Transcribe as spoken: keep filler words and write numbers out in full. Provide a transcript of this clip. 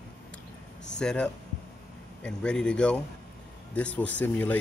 Set up and ready to go. This will simulate.